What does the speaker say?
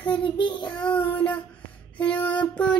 घर भी आओ ना। लो।